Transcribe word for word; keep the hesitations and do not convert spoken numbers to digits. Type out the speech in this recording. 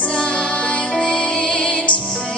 Silent.